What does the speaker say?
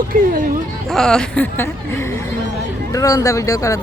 Drone দা video করা।